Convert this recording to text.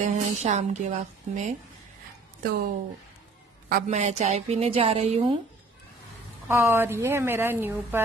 हैं शाम के वक्त में। तो अब मैं चाय पीने जा रही हूँ। और ये है मेरा न्यू।